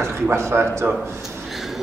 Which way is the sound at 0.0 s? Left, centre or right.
Right.